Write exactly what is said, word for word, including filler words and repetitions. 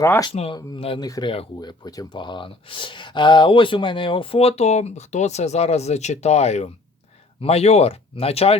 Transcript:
Страшно на них реагує потім погано. Е, ось у мене його фото. Хто це, зараз зачитаю. Майор, начальник.